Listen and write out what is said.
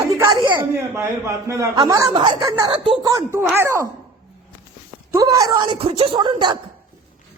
अधिकारी आहे. बाहेर बातम्या दाखव. आम्हाला बाहेर काढणारा तू कोण? तू बाहेर हो, तू बाहेर हो आणि खुर्ची सोडून टाक.